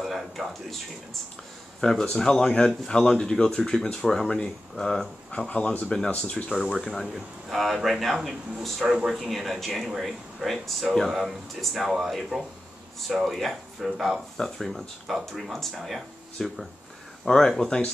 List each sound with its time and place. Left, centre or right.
0.0 s speech: centre
1.8 s speech: centre
5.5 s speech: left
6.3 s speech: centre